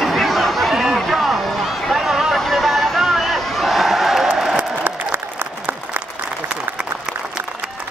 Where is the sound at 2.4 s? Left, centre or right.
Centre.